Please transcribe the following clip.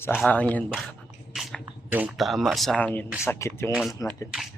Sa hangin ba? Yung tama sa hangin, masakit yung ano natin.